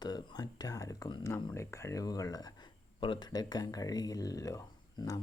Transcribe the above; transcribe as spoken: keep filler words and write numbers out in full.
മറ്റാർക്കും നമ്മുടെ കഴിവുകൾ പുറത്തെടുക്കാൻ കഴിയില്ലല്ലോ.